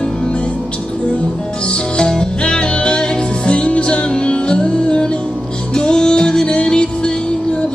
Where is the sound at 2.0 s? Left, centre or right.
Left.